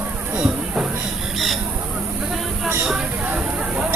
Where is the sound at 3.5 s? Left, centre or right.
Centre.